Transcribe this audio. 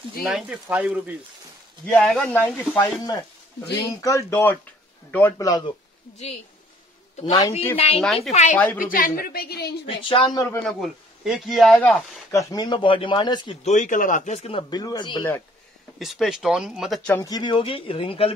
जी। 95 rupees. ये आएगा 95 में, wrinkle dot dot palazzo. जी, तो 95 रुपीज, 95 रुपए की रेंज में, 95 रुपए में कुल। एक ये आएगा, कश्मीर में बहुत डिमांड है इसकी, दो ही कलर आते हैं इसके अंदर, blue and black. इस पे स्टोन मतलब चमकी भी होगी, रिंकल।